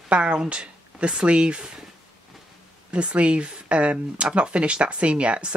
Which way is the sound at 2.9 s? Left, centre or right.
Right.